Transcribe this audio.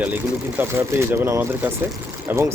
এগুলো কিন্তু আপনারা পেয়ে যাবেন আমাদের কাছে। এবং